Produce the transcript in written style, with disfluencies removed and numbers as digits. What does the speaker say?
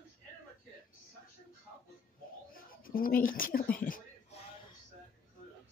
What are you doing?